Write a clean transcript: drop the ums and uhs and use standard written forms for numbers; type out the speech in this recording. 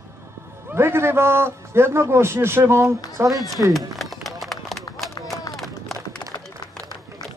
Wygrywa jednogłośnie Szymon Sawicki.